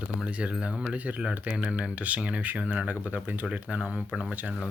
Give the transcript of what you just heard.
மல்லி சீரியல் தாங்க. மல்லி சீரியல் அடுத்து என்னென்ன இன்ட்ரெஸ்டிங்கான விஷயம் வந்து நடக்க போகுது அப்படின்னு சொல்லிட்டு தான் நாம இப்போ நம்ம சேனலில்.